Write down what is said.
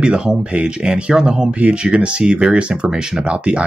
Be the home page, and here on the home page you're going to see various information about the